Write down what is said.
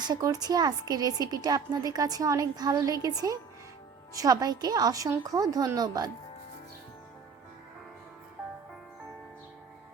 আশা করছি আজকের রেসিপিটা আপনাদের কাছে অনেক ভালো লেগেছে। সবাইকে অসংখ্য ধন্যবাদ।